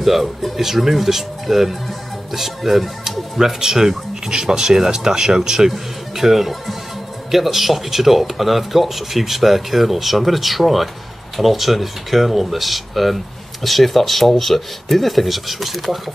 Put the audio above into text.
Though is remove this Rev2, you can just about see that's -02 kernel. Get that socketed up, and I've got a few spare kernels, so I'm going to try an alternative kernel on this and see if that solves it. The other thing is, if I switch it back off.